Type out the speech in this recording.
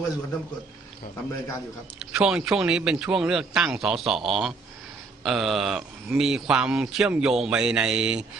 สวนตำรวจดำเนินการอยู่ครับ ช่วงนี้เป็นช่วงเลือกตั้งสส มีความเชื่อมโยงไปใน